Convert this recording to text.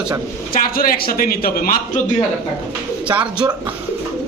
চান? চার জোড়া একসাথে নিতে হবে, মাত্র 2000 টাকা। চার জোড়া।